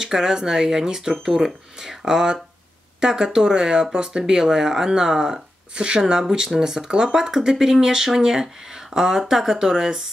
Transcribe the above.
Разные они структуры. Та, которая просто белая, она совершенно обычная насадка-лопатка для перемешивания. Та, которая с